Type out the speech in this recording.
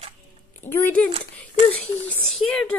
You didn't. You hear the.